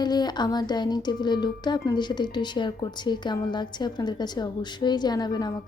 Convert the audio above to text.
আমার ডাইনিং টেবিলের লুকটা আপনাদের সাথে একটু শেয়ার করছি, কেমন লাগছে আপনাদের কাছে অবশ্যই জানাবেন আমাকে।